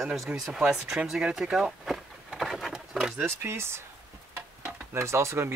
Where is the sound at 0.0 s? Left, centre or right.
Centre.